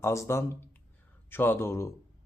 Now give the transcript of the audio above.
Azdan çoğa doğru.